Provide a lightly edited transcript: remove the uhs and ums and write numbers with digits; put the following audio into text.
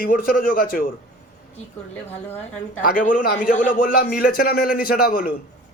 ডিভোর্সেরও যোগ আছে ওর। কি করলে ভালো হয়? আমি আগে বলুন, আমি যেগুলো বললাম মিলেছে না মেলেনি সেটা বলুন।